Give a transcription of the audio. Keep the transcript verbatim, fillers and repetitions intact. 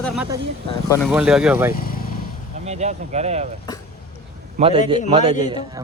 માતાજી. કોને ગુણ લેવા ગયો ભાઈ? અમે જાશું ઘરે હવે. માતાજી, માતાજી.